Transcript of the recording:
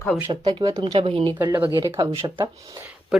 खाऊ शकता किंवा तुमच्या बहिणीकडलं वगैरे खाऊ शकता. पण.